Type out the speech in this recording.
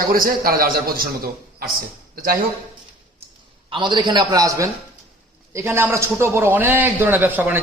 করেছে, তারা যার যার পজিশন মতো আসছে। তো যাই হোক, আমাদের এখানে আপনারা আসবেন। এখানে আমরা ছোট বড় অনেক ধরনের ব্যবসা বাণিজ্য।